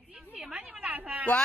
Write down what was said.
地铁吗？你们打算？